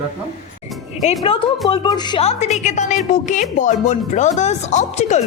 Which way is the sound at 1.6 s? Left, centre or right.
Left.